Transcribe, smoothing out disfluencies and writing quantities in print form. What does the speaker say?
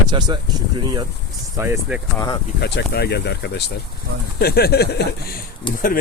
Kaçarsa Şükrü'nün sayesinde, aha bir kaçak daha geldi arkadaşlar. Bunlar.